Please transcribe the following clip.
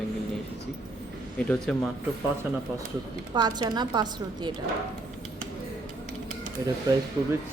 Bangle নিয়ে এসেছি। এটা হচ্ছে মাত্র 5 আনা 5 রত্তি। 5 আনা 5 রতি এটা। এটা প্রাইস পড়বে।